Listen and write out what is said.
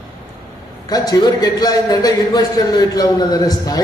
కానీ చివరికి ఎట్లా అయిందంటే యూనివర్సిటీల్లో ఎట్లా ఉన్నదనే స్థాయి.